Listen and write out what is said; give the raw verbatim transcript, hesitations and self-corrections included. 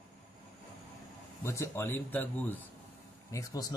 বলছে অলিম্প the Goodge. Next প্রশ্ন।